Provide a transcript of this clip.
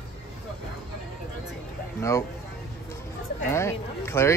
Nope. All right, Clary.